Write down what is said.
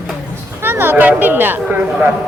ആണോ? കണ്ടില്ല.